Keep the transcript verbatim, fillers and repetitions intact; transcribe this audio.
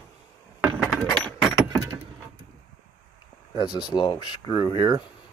So, has this long screw here.